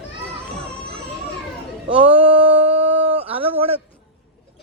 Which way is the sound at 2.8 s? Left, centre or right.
Right.